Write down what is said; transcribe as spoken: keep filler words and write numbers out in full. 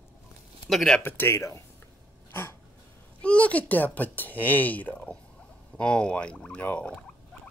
Look at that potato. Look at that potato. Oh, I know.